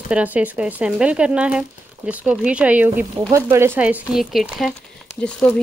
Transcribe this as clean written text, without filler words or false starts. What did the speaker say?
तरह से इसको असेंबल करना है। जिसको भी चाहिए होगी, बहुत बड़े साइज़ की ये किट है, जिसको भी।